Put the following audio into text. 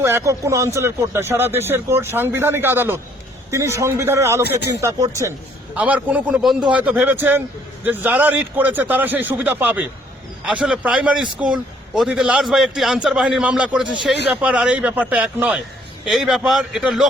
একক কোনো অঞ্চলের কোর্ট না, সারা দেশের কোর্ট, সাংবিধানিক আদালত, তিনি সংবিধানের আলোকে চিন্তা করছেন। আমার কোনো কোনো বন্ধু হয়তো ভেবেছেন যে যারা রিট করেছে তারা সেই সুবিধা পাবে। আসলে প্রাইমারি স্কুল অতীতে লার্জ ভাই একটি আনসার বাহিনীর মামলা করেছে, সেই ব্যাপার আর এই ব্যাপারটা এক নয়। এই ব্যাপার এটা লোক।